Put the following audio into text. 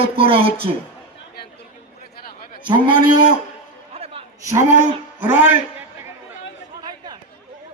করা হচ্ছে। সম্মানীয় শ্যামল রায়।